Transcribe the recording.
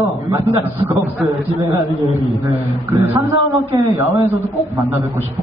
만날 수가 없어요. 진행하는 일이. 네. 그리고 산사음악회 야외에서도 꼭 만나 뵙고 싶고.